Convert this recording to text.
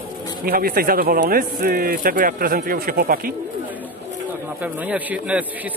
Michał, jesteś zadowolony z tego, jak prezentują się chłopaki? Tak, na pewno. Nie.